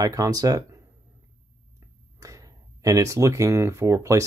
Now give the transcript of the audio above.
Iconset, and it's looking for place